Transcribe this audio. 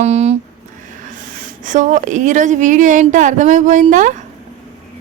So ఈరోజు video ఏంటో అర్థమైపోయిందా?